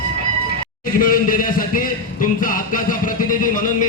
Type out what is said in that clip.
मिळवून देण्यासाठी तुमचा हक्काचा प्रतिनिधी म्हणून मी.